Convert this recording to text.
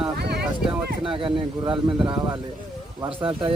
కష్టం వచ్చినా కానీ గుర్రాల మీద రావాలి. వర్షాల.